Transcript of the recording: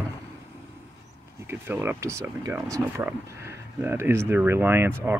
You could fill it up to 7 gallons, no problem. That is the Reliance.